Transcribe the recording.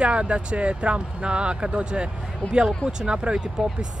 Da će Trump kad dođe u Bijelu kuću napraviti popis.